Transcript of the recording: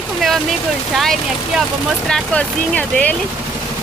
Com meu amigo Jaime aqui, ó, vou mostrar a cozinha dele.